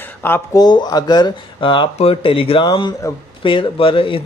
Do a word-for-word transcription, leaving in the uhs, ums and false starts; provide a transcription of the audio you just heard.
आपको अगर आप टेलीग्राम पर।